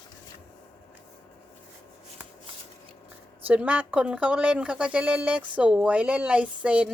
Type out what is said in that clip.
ส่วนมากคนเขาเล่นเขาก็จะเล่นเลขสวยเล่นลายเซ็น